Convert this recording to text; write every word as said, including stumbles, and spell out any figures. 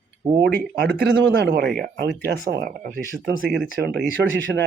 ഓടി അടുത്തിരുന്നുവെന്നാണ് പറയുക. ആ വ്യത്യാസമാണ്. ശിഷ്യത്വം സ്വീകരിച്ചുകൊണ്ട് ഈശോയുടെ ശിഷ്യനായി.